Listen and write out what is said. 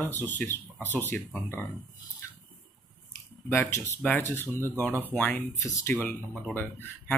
Associate பண்ணுறாங்க. Patches வந்து God of wine festival, நம்மளோட.